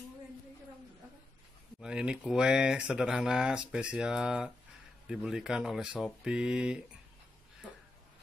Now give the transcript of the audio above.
Nah, ini kue sederhana spesial dibelikan oleh Sophie.